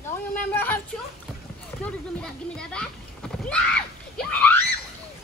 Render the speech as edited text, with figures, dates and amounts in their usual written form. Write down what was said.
Don't you remember I have two? No, give me that. Give me that back. No! Give me that!